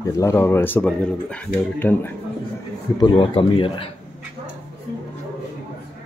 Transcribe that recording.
ಎಲ್ಲರೂ ಅವರ ಹೆಸರು ಬರೆದಿರೋದು. They written people who come here.